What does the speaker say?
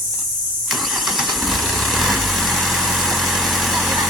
(no speech)